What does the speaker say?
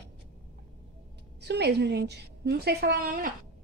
Isso mesmo, gente. Não sei falar o nome, não.